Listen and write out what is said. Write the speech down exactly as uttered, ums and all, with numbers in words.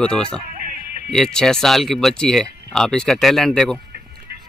दोस्तों ये छः साल की बच्ची है, आप इसका टैलेंट देखो।